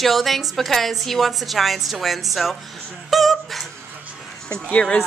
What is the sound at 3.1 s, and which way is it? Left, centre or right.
Whimper, centre.